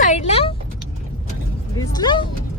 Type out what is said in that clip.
साईडला दिसलं.